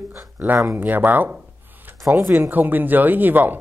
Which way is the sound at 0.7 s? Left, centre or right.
Right.